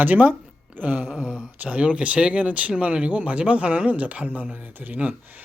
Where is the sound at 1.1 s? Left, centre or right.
Centre.